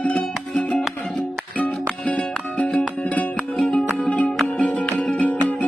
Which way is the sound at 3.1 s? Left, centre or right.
Left.